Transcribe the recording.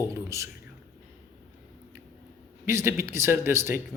Olduğunu söylüyor. Biz de bitkisel destek.